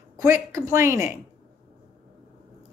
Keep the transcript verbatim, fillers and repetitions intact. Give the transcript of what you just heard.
Quit complaining.